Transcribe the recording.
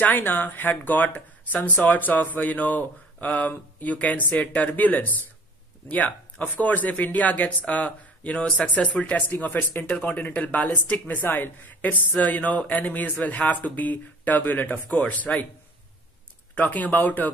China had got some sorts of, you can say turbulence. Yeah, of course, if India gets a successful testing of its intercontinental ballistic missile, its enemies will have to be turbulent, of course, right? Talking about